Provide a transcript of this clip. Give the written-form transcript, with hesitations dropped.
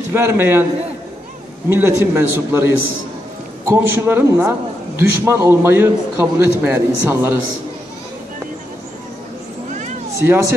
Vermeyen milletin mensuplarıyız. Komşularınla düşman olmayı kabul etmeyen insanlarız. Siyaset.